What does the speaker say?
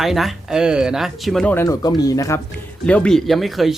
นะ เออนะ Shimano Nano ก็มีนะครับ Ryobi ยังไม่เคย